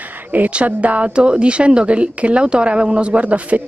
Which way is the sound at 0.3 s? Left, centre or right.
Right.